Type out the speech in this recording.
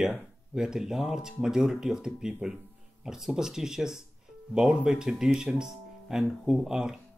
Where the large majority of the people are superstitious, bound by traditions, and who are